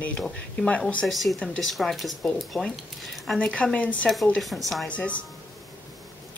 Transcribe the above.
Needle. You might also see them described as ballpoint, and they come in several different sizes.